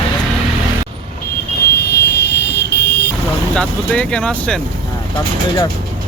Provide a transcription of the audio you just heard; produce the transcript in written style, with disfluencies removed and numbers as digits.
চাঁদপুর থেকে কেন আসছেন? হ্যাঁ, চাঁদপুর থেকে আসছি।